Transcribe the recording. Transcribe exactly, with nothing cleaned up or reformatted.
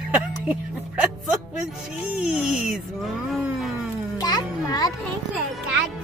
Pretzel with cheese. Mm. That's my pancake. That's